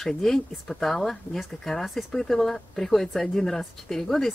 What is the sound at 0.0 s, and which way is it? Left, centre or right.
Speech, centre.